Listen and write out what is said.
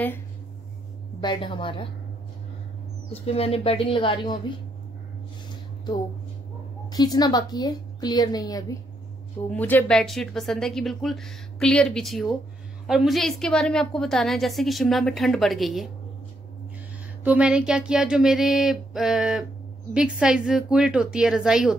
Bed हमारा, इस पे मैंने बेडिंग लगा रही हूँ अभी, तो खींचना बाकी है, क्लियर नहीं है अभी। तो मुझे बेडशीट पसंद है कि बिल्कुल क्लियर बिछी हो। और मुझे इसके बारे में आपको बताना है, जैसे कि शिमला में ठंड बढ़ गई है, तो मैंने क्या किया, जो मेरे big size quilt होती है, रज़ाई होती